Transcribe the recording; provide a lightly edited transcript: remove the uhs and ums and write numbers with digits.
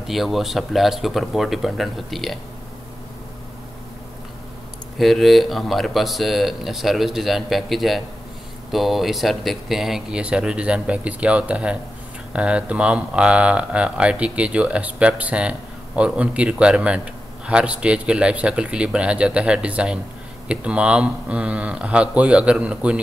है वो सप्लायर्स के ऊपर बहुत डिपेंडेंट होती है। फिर हमारे पास service design package है। तो इस सर देखते हैं कि ये service design package क्या होता है। तमाम IT के जो एस्पेक्ट्स हैं और उनकी रिक्वायरमेंट हर स्टेज के लाइफ साइकिल के लिए बनाया जाता है डिज़ाइन कि तमाम, हाँ, कोई अगर कोई।